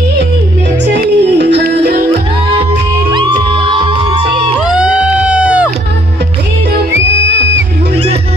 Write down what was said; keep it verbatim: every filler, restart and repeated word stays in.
मैं चली। हाँ हाँ मेरी जान। तेरा प्यार हो जहाँ।